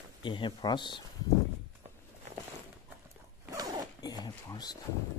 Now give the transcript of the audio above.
ये है फर्स्ट, ये है फर्स्ट।